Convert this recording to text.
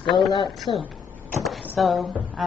Sold out too. So I